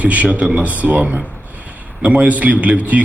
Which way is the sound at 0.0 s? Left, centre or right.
Right.